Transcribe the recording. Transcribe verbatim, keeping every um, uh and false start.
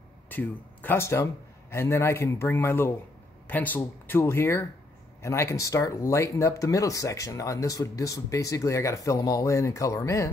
to custom, and then I can bring my little pencil tool here and I can start lighting up the middle section. On this would, this would basically, I gotta fill them all in and color them in.